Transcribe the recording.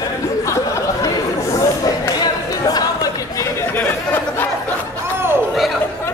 Yeah, this didn't sound like it made it, did it? Oh!